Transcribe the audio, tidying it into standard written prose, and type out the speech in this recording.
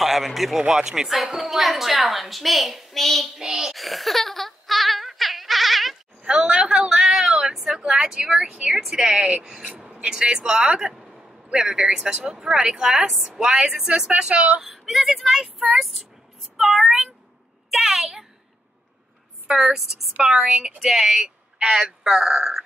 Having people watch me. So who won the challenge? Me. Me. Me. Hello, hello. I'm so glad you are here today. In today's vlog, we have a very special karate class. Why is it so special? Because it's my first sparring day. First sparring day ever.